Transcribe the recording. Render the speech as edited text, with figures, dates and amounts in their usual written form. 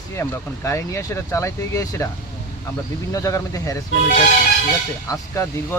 আমরা এখন গাড়ি নিয়ে সেটা চালাইতে গিয়ে সেটা আমরা বিভিন্ন জায়গার মধ্যে হ্যারাসমেন্ট হইতেছি, ঠিক আছে। আজকা দীর্ঘ।